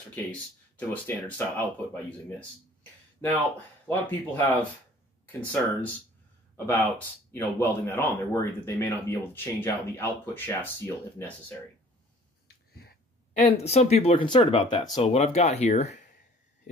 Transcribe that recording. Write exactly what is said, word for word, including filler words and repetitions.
Case to a standard style output by using this. Now, a lot of people have concerns about, you know, welding that on. They're worried that they may not be able to change out the output shaft seal if necessary. And some people are concerned about that. So what I've got here